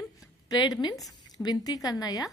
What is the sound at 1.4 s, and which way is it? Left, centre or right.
Speech, left.